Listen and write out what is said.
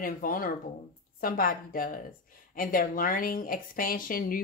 And vulnerable. Somebody does. And they're learning expansion, new